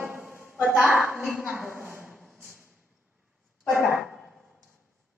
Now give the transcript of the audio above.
पता लिखना होता है। पता।